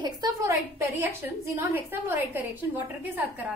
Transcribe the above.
Hexafluoride का reaction, xenon hexafluoride का reaction water के साथ करा।